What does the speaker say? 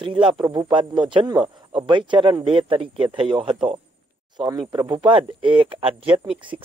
શ્રીલા પ્રભુપાદનો જન્મ અભયચરણ દે તરીકે થયો હતો. સ્વામી પ્રભુપાદ એ એક આધ્યાત્મિક.